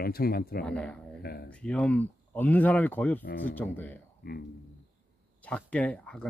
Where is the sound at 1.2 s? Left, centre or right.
Left.